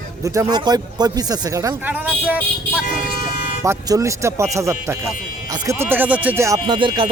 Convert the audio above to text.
দুটার মধ্যে কয় কয় পিস আছে কাঁঠাল? কাঁঠাল আছে 45টা। 45টা 5,000 টাকা। আজকে তো দেখা যাচ্ছে যে আপনাদের কাঁঠাল।